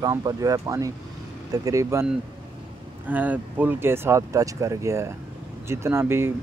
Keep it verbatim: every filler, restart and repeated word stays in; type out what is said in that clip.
काम पर जो है पानी तकरीबन पुल के साथ टच कर गया है। जितना भी।